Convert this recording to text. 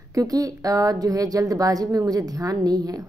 क्योंकि जो है जल्दबाजी में मुझे ध्यान नहीं है।